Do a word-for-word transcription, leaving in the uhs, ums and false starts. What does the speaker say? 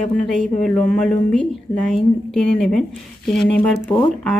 আপনারা এইভাবে লম্বা লম্বি লাইন টেনে নেবেন। টেনে নেবার পর আর।